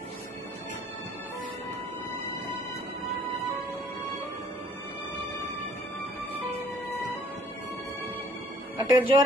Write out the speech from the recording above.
ଟିକେ ଜୋର।